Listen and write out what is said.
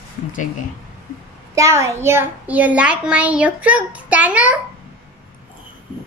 Sige. So, you like my YouTube channel?